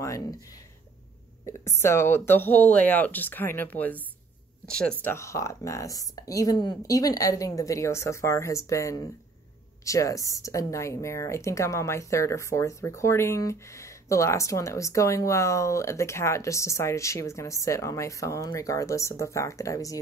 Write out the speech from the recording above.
One. So the whole layout just kind of was just a hot mess. Even editing the video so far has been just a nightmare. I think I'm on my third or fourth recording. The last one that was going well, the cat just decided she was going to sit on my phone regardless of the fact that I was